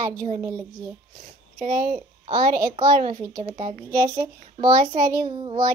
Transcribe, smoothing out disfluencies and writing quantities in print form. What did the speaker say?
Charge होने लगी है। तो गाइस और एक और मैं फीचर बता दूँ, जैसे बहुत सारी वॉच।